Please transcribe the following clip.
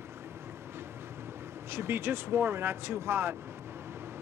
Should be just warm and not too hot.